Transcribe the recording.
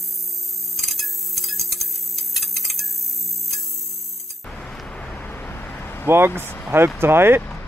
Morgens 2:30.